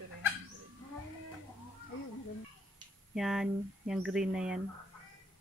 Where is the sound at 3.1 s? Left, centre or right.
Centre.